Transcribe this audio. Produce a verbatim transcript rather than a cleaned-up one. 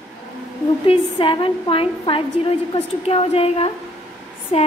Rupees seven point five zero is equals to क्या हो जाएगा?